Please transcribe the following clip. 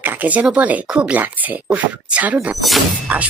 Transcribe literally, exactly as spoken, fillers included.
কাকে যেন বলে, খুব লাগছে, উফ ছাড়ো না প্লিজ। আর।